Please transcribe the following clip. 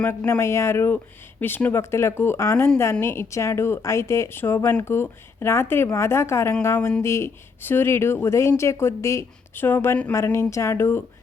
నిమగ్నమయ్యారు. విష్ణు భక్తులకు ఆనందాన్ని ఇచ్చాడు. అయితే శోభన్కు రాత్రి బాధాకరంగా ఉంది. సూర్యుడు ఉదయించే కొద్దీ శోభన్ మరణించాడు.